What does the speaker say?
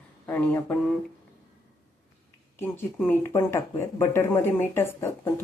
आणि आपण किंचित मीठ पण टाकूयात. बटरमध्ये मीठ असतं पण.